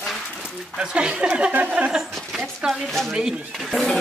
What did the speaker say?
That's good. Let's call it a day.